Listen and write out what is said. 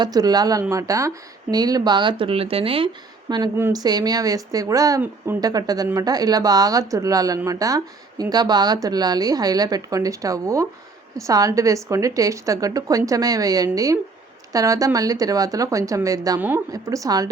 తుర్లాలన్నమాట. నీళ్ళు బాగా తుర్లితేనే మనకు సేమియా వేస్తే కూడా ఉంట కట్టదనమాట. ఇలా బాగా తుర్లాలన్నమాట. ఇంకా బాగా తుర్లాలి. హైలో పెట్టుకోండి స్టవ్. సాల్ట్ వేసుకోండి, టేస్ట్ తగ్గట్టు కొంచెమే వేయండి. తర్వాత మళ్ళీ తర్వాతలో కొంచెం వేద్దాము. ఇప్పుడు సాల్ట్.